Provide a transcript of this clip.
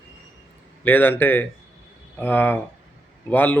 లేదంటే వాళ్ళు.